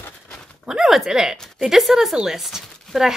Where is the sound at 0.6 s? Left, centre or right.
Centre.